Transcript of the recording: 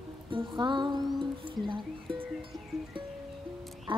Au flirt.